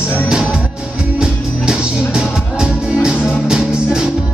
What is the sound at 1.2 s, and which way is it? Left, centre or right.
Music, centre.